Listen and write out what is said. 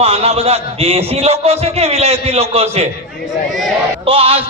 આના બધા દેશી લોકો છે કે વિલાયતી લોકો છે? તો આ.